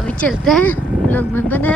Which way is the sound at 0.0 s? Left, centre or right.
Centre.